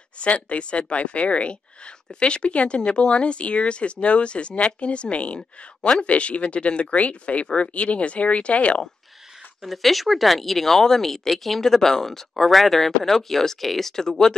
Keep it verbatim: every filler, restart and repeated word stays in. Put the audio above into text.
Sent, they said, by fairy. The fish began to nibble on his ears, his nose, his neck, and his mane. One fish even did him the great favor of eating his hairy tail. When the fish were done eating all the meat, they came to the bones, or rather, in Pinocchio's case, to the wood.